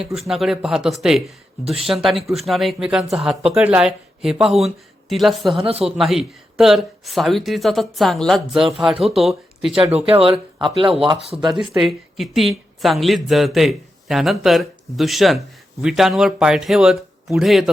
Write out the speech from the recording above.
कृष्णाकडे पाहत असते. दुष्यंत आणि कृष्णाने एकमेकांचा हात पकडलाय हे पाहून तिला सहनच होत नाही. तर सावित्रीचा तर चांगलाच जळफाट होतो. तिच्या डोक्यावर आपल्याला वाफ सुद्धा दिसते की ती चांगलीच जळते. त्यानंतर दुष्यंत विटांवर पाय ठेवत पुढे येत.